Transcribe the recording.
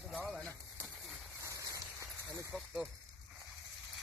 Ani khop to.